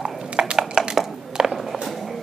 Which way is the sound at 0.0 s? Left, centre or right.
Right.